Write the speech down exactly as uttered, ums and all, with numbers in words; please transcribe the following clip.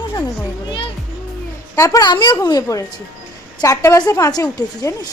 সঙ্গে ঘুমিয়ে পড়েছি। তারপর আমিও ঘুমিয়ে পড়েছি। চারটে বাজতে পাঁচে উঠেছি, জানিস।